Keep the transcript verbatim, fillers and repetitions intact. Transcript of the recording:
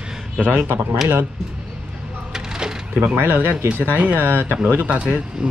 Rồi sau chúng ta bật máy lên. Thì bật máy lên các anh chị sẽ thấy chập nữa chúng ta sẽ.